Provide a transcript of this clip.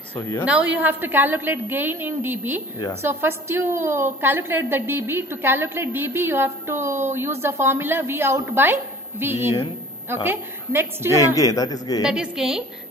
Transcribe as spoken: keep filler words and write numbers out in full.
So here. Now you have to calculate gain in D B. Yeah. So first you calculate the D B. To calculate D B, you have to use the formula V out by V in. V in, Okay. Uh, gain, Next you have, gain, that is gain. That is gain.